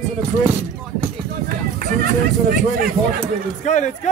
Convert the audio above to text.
And a 20. 2 tens and a 20. Parkendale. Let's go, let's go.